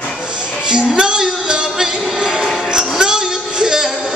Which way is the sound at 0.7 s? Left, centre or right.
Right.